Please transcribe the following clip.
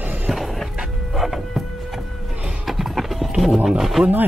どうなんだろう、これない。